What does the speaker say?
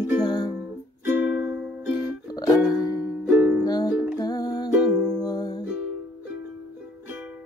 Come, for I am not the one.